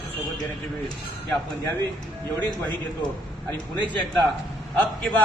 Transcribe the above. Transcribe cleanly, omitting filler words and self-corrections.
सोबत देण्याची वेळ ती आपण द्यावी, एवढीच ग्वाही देतो आणि पुन्हा एकदा अब की बार.